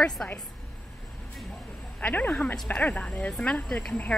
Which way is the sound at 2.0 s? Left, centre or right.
Left.